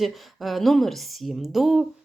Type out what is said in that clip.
Номер 7 до.